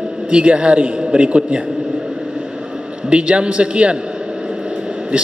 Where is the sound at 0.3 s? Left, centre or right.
Right.